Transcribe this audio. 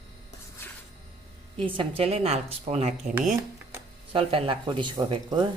ಈ ಚಮಚಲ್ಲಿ 4 ಸ್ಪೂನ್ ಹಾಕೀನಿ. ಸ್ವಲ್ಪ ಎಲ್ಲ ಕೂಡಿಸ್ಕೋಬೇಕು.